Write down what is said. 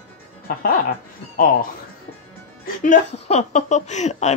Haha! Oh. No!